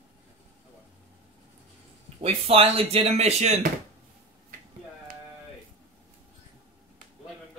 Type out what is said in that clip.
We finally did a mission! Yay!